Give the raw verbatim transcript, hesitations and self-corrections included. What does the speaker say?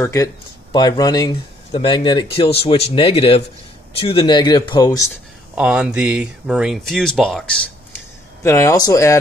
Circuit by running the magnetic kill switch negative to the negative post on the marine fuse box. Then I also added